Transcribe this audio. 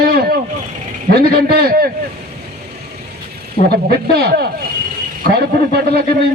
ఎందుకంటే ఒక బిడ్డ కడుపును పడ్డ దగ్గర.